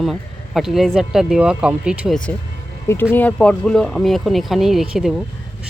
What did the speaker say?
আমার ফার্টিলাইজারটা দেওয়া কমপ্লিট হয়েছে। পিটুনিয়ার পটগুলো আমি এখন এখানেই রেখে দেবো।